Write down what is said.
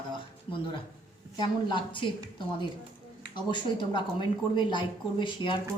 বন্ধুরা, কেমন লাগছে তোমাদের অবশ্যই তোমরা কমেন্ট করবে, লাইক করবে, শেয়ার করবে।